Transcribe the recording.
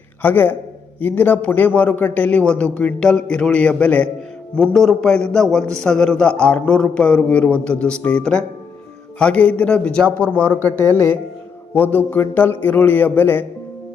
ಹಾಗೆ ಇಂದಿನ ಪುಣೆ ಮಾರುಕಟ್ಟೆಯಲ್ಲಿ ಒಂದು ಕ್ವಿಂಟಲ್ ಈರುಳ್ಳಿಯ ಬೆಲೆ 300 ರೂಪಾಯಿದಿಂದ 1600 ರೂಪಾಯಿವರೆಗೂ ಇರುವಂಥದ್ದು ಸ್ನೇಹಿತರೆ. ಹಾಗೆ ಇಂದಿನ ಬಿಜಾಪುರ ಮಾರುಕಟ್ಟೆಯಲ್ಲಿ ಒಂದು ಕ್ವಿಂಟಲ್ ಈರುಳ್ಳಿಯ ಬೆಲೆ